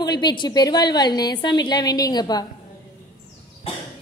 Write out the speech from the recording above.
புகழ் பேச்சு பெருவாழ்வாழ்னு சாமிட்டெலாம் வேண்டிங்கப்பா.